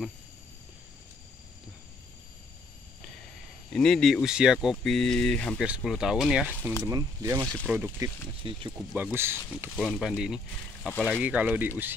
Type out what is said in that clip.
Ini di usia kopi hampir 10 tahun ya teman-teman, dia masih produktif, masih cukup bagus untuk pohon pandi ini. Apalagi kalau di usia